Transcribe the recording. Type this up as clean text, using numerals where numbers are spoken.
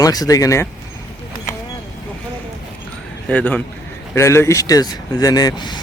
লাগছে এখানে। এই দেখুন, এটা হলো স্টেজ, যেনে।